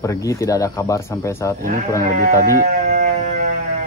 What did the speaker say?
Pergi tidak ada kabar sampai saat ini, kurang lebih tadi.